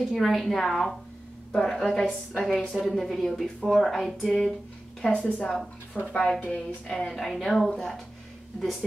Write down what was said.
Right now, but like I said in the video before, I did test this out for 5 days, and I know that this